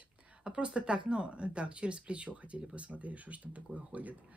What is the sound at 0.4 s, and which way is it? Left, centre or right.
Speech, right.